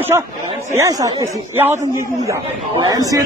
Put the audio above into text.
Schau, er sagt es, er hat ihn gegenüber.